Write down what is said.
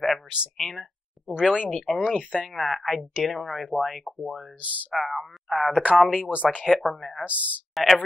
ever seen. Really, the only thing that I didn't really like was the comedy was like hit or miss. Every